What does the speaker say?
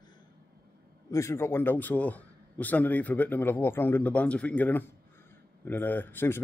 At least we've got one down, so we'll stand in here for a bit, then we'll have a walk around in the barns if we can get in them. And then seems to be.